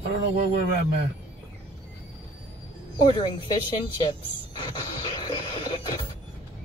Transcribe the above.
I don't know where we're at, man. Ordering fish and chips.